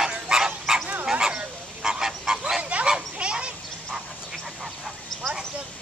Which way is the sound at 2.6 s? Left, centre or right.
Right.